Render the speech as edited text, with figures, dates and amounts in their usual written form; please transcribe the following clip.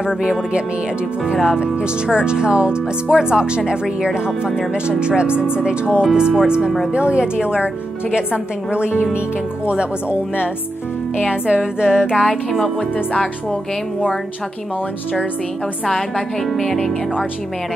Ever be able to get me a duplicate of. His church held a sports auction every year to help fund their mission trips, and so they told the sports memorabilia dealer to get something really unique and cool that was Ole Miss. And so the guy came up with this actual game-worn Chucky Mullins jersey that was signed by Peyton Manning and Archie Manning.